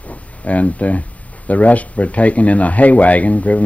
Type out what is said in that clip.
And the rest were taken in a hay wagon driven